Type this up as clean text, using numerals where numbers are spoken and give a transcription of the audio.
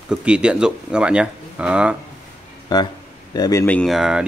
Cực kỳ tiện dụng các bạn nhé. Đó. Đây, bên mình.